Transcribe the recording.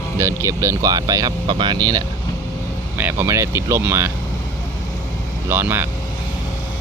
เดินเก็บเดินกวาดไปครับประมาณนี้แหละ แหมผมไม่ได้ติดร่มมา ร้อนมาก